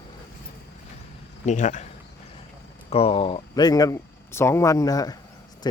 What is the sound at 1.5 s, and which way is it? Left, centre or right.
Speech, left.